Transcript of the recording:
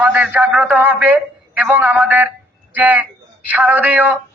আমাদের জাগ্রত হবে এবং আমাদের যে শারদীয়।